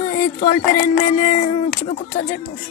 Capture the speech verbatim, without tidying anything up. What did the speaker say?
Exo Alperen beni kimi kurtaracak?